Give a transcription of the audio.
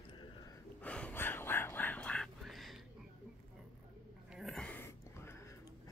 Wow, wow, wow, wow.